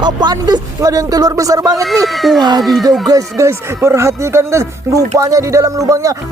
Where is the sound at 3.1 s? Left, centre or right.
Right.